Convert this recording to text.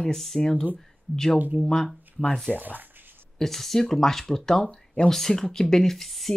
Convalescendo de alguma mazela. Esse ciclo, Marte-Plutão, é um ciclo que beneficia.